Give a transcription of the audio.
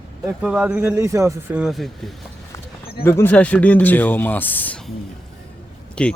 এক পা বাদ খালি ইসে মাছ, এই মাছ। বেগুন 700 দিয়ে দিলি। চেও মাছ। কি?